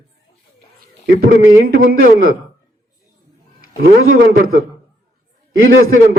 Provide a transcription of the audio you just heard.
ఇప్పుడు మీ ఇంటి ముందే ఉన్నారు, రోజు కనపడతారు, ఈ లేస్తే కనపడతారు.